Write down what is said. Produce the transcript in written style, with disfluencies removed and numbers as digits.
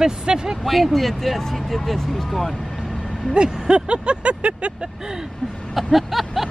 Specific. Wayne did this, he did this, he was going.